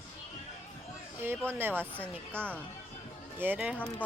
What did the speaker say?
일본에 왔으니까 얘를 한번.